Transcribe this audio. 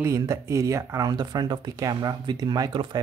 Clean the area around the front of the camera with the microfiber.